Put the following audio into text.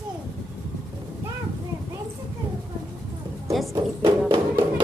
Just keep it.